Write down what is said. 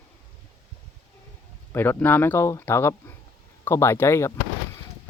ไปรดน้ำให้เขาเถาครับ เขาบ่ายใจครับ